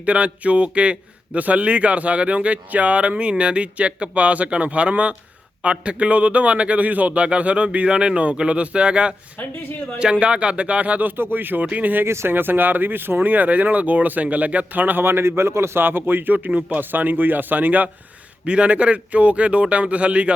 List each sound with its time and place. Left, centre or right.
0.0 s a man's voice: right
11.2 s speech: right
12.0 s speech: right
15.0 s a man's voice: right
16.5 s a man's voice: right
16.9 s speech: right
18.4 s a man's voice: right